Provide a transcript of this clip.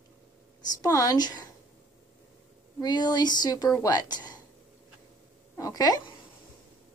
sponge really super wet. Okay?